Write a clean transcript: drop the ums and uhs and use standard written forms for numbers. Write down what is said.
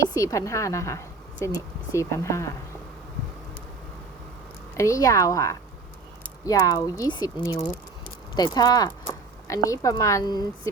4,500นะคะ เส้นนี้4,500อันนี้ยาวค่ะ ยาว 20 นิ้ว แต่ถ้าอันนี้ประมาณ